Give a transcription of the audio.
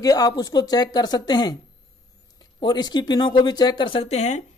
आप उसको चेक कर सकते हैं और इसकी पिनों को भी चेक कर सकते हैं।